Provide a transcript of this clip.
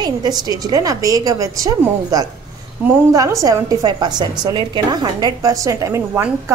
இந்த ஸ்டேஜில் நான் வேக வச்ச மூங் தாலும் 75% சொல்லியிருக்கேன்னா 100%, ஐ மீன் 1 கப்.